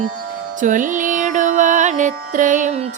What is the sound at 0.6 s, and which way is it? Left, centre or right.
Music, right.